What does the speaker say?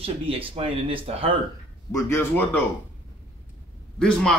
Should be explaining this to her. But guess what though? This is my